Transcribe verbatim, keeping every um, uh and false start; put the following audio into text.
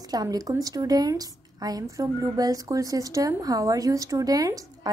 Assalamu alaikum students. I am from Bluebell School System. How are you students?